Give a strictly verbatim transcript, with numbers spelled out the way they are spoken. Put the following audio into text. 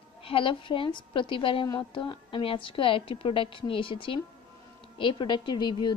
Hello friends, প্রতিবারের মতো আমি আজকেও আরেকটি প্রোডাক্ট নিয়ে এসেছি। এই প্রোডাক্টের রিভিউ।